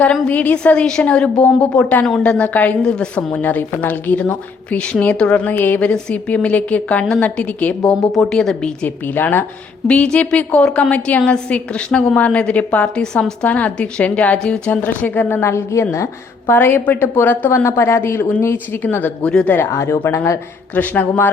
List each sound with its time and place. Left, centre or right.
0.0 s a woman's voice: centre
5.5 s speech: left
5.8 s speech: centre
7.9 s a woman's voice: centre
9.0 s a woman's voice: left
9.8 s a woman's voice: centre
17.6 s speech: left
19.7 s speech: left
20.7 s speech: left